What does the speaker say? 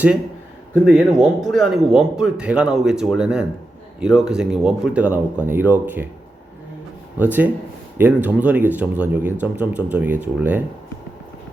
그치? 근데 얘는 원뿔이 아니고 원뿔대가 나오겠지 원래는. 이렇게 생긴 원뿔대가 나올 거 아니야. 이렇게. 그렇지? 얘는 점선이겠지, 점선. 여기는 점점점점이겠지 원래.